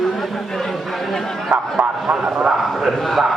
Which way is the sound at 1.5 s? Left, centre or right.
Right.